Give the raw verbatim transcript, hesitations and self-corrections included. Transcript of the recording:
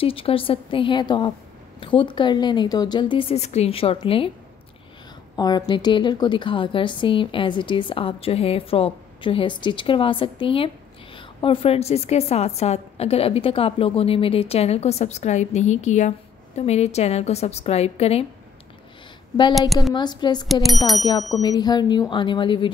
Stitch कर सकते हैं तो आप खुद कर लें, नहीं तो जल्दी से स्क्रीनशॉट लें और अपने टेलर को दिखाकर same as it is आप जो है फ़्रॉक जो है स्टिच करवा सकती हैं। और फ्रेंड्स, इसके साथ साथ अगर अभी तक आप लोगों ने मेरे चैनल को सब्सक्राइब नहीं किया तो मेरे चैनल को सब्सक्राइब करें, bell icon must press करें ताकि आपको मेरी हर न्यू आने वाली वीडियो।